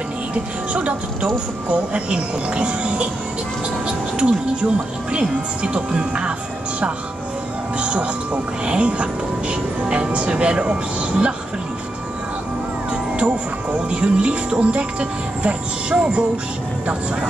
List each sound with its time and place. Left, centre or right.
0.3 s speech: right
4.2 s speech: right
7.8 s speech: right
12.9 s music: right
13.8 s speech: right